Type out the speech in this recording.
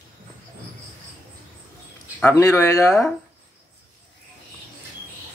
अब नहीं रोएगा।